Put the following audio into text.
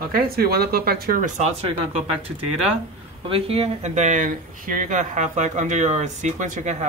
Okay, so you want to go back to your results, so you're going to go back to data over here, and then here you're going to have, like, under your sequence, you're going to